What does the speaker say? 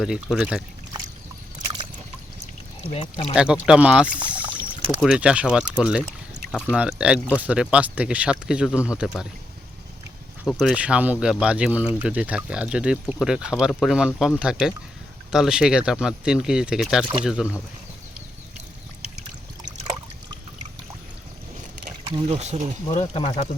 করে থাকে। একটা মাছ পুকুরে চাষাবাদ করলে আপনার এক বছরে 5 থেকে 7 কেজি ওজন হতে পারে, পুকুরে শামুক বা ঝিমুক যদি থাকে। আর যদি পুকুরে খাবার পরিমাণ কম থাকে তাহলে সেক্ষেত্রে আপনার 3 কেজি থেকে 4 কেজি ওজন হবে। বড় একটা মাছ।